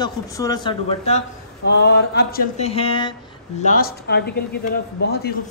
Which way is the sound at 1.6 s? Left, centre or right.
Left.